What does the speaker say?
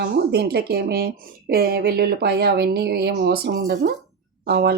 దీంట్లోకి ఏమి వెల్లుల్లిపాయ అవన్నీ ఏం అవసరం ఉండదు. ఆవాలు.